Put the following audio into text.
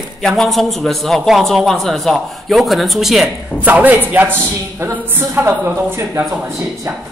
阳光充足的时候，光合作用旺盛的时候，有可能出现藻类比较轻，可是吃它的浮游动物却比较重的现象。